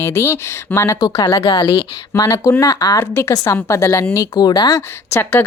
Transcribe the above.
అనేది మనకు కలగాలి. మనకున్న ఆర్థిక సంపదలన్నీ కూడా చక్కగా.